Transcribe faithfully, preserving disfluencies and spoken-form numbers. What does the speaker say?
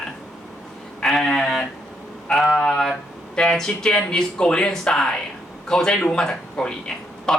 อ่าอ่า their chicken with Korean style เขาจะได้รู้มาจากเกาหลีไงต่อ